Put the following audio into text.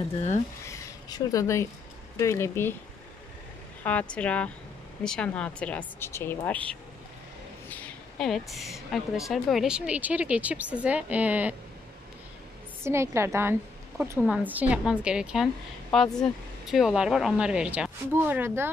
Şurada da böyle bir hatıra, nişan hatırası çiçeği var. Evet arkadaşlar, böyle. Şimdi içeri geçip size sineklerden kurtulmanız için yapmanız gereken bazı tüyolar var. Onları vereceğim. Bu arada.